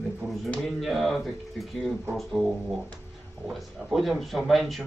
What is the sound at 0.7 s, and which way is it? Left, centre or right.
Speech, centre.